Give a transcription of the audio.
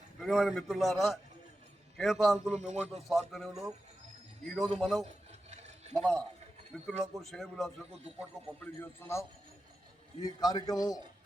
ప్రియమైన మిత్రులారా, కేతాంకులు మెమోరియల్ ఆధ్వర్యంలో ఈరోజు మనం మన మిత్రులకు, శ్రేయోభిలాషులకు దుప్పట్లు పంపిణీ చేస్తున్నాం. ఈ కార్యక్రమం.